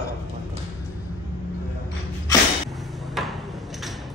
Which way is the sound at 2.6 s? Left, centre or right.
Centre.